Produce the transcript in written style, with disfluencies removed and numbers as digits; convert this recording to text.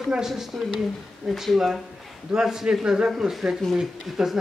В нашей студии начала. 20 лет назад, можно сказать, мы и познакомились.